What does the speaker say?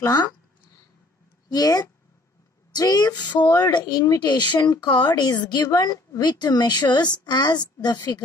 A three-fold invitation card is given with measures as the figure.